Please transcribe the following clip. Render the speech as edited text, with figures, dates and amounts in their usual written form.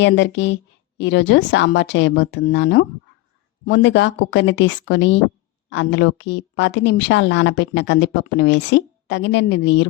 అందరికీ ఈరోజు సాంబార్ చేయబోతున్నాను. ముందుగా కుక్కర్ని తీసుకొని అందులోకి 10 నిమిషాలు నానబెట్టిన కందిపప్పును వేసి తగినన్ని నీరు.